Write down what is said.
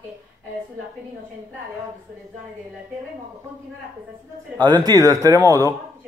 Sull'Appennino centrale oggi, sulle zone del terremoto, continuerà questa situazione. Ha sentito il terremoto?